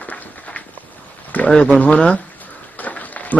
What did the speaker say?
وأيضا هنا.